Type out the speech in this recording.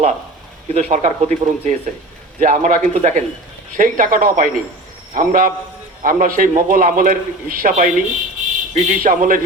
কিন্তু সরকার ক্ষতিপূরণ চেয়েছে যে আমরা কিন্তু দেখেন সেই টাকাটাও পাইনি। আমরা সেই মোগল আমলের হিস্সা পাইনি, ব্রিটিশ আমলের।